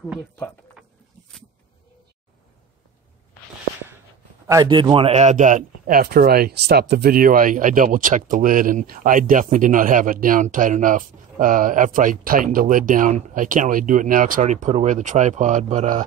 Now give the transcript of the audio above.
Coollift Pup. I did want to add that after I stopped the video, I double checked the lid, and I definitely did not have it down tight enough. After I tightened the lid down, I can't really do it now because I already put away the tripod, but